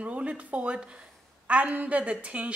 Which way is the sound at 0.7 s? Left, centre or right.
Right.